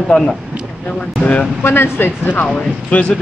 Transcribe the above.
丹啦。对啊。万丹水质好哎。所以是。